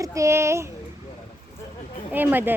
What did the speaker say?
ते a mother.